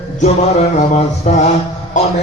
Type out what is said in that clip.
জুমার নামাজটা অনেক।